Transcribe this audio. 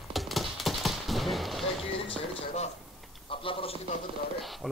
Εκεί ρίξε, ρίξε, ράφ. Απλά πρόσεχε τα δέντρα, ρε.